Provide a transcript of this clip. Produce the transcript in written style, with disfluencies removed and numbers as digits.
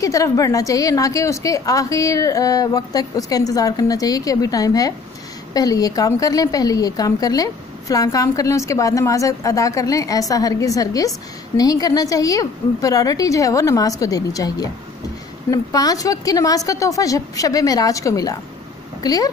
की तरफ बढ़ना चाहिए, ना कि उसके आखिर वक्त तक उसका इंतज़ार करना चाहिए कि अभी टाइम है, पहले ये काम कर लें, पहले ये काम कर लें, फ़लाँ काम कर लें, उसके बाद नमाज अदा कर लें। ऐसा हरगिज़ हरगिज़ नहीं करना चाहिए। प्रायोरिटी जो है वो नमाज को देनी चाहिए। 5 वक्त की नमाज का तोहफ़ा शब मेराज को मिला। क्लियर?